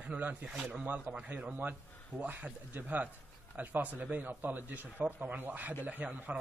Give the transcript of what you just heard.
نحن الآن في حي العمال. طبعا حي العمال هو أحد الجبهات الفاصلة بين أبطال الجيش الحر، طبعا وأحد الأحياء المحررة.